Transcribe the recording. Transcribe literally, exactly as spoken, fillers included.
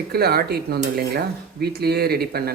செக்கில் ஆட்டிட்டு வந்தோம் இல்லைங்களா, வீட்லேயே ரெடி பண்ண.